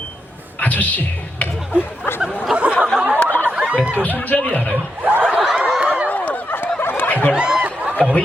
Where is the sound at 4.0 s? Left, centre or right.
Left.